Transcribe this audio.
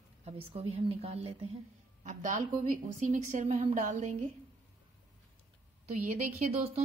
अब इसको भी हम निकाल लेते हैं। अब दाल को भी उसी मिक्सचर में हम डाल देंगे। तो ये देखिए दोस्तों,